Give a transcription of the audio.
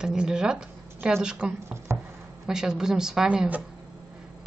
Они лежат рядышком. Мы сейчас будем с вами.